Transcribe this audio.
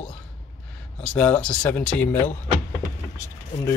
That's there, that's a 17mm. Just undo